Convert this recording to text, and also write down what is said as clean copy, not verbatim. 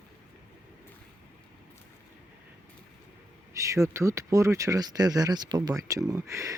Що тут поруч росте, зараз побачимо.